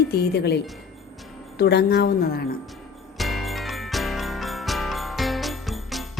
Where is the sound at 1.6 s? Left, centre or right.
Left.